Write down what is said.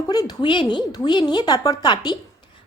করে ধুয়ে নিই, ধুয়ে নিয়ে তারপর কাটি।